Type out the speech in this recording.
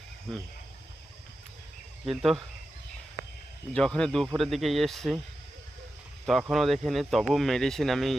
কিন্তু যখনই দুপুরের দিকে এসছি তখনও দেখিনি, তবু মেডিসিন আমি।